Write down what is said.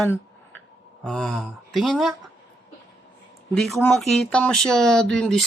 Oh, tingin nga. Hindi ko makita masyado yung